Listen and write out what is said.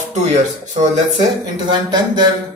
2 years. So let's say in 2010 their